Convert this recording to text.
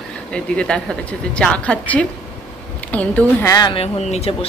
এদিকে তার সাথে সাথে চা খাচ্ছি। কিন্তু হ্যাঁ, আমি এখন নিচে বসে।